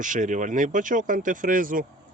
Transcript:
Розширювальний бачок антифризу.